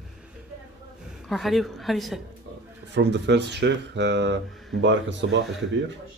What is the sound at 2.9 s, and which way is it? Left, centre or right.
Speech, right.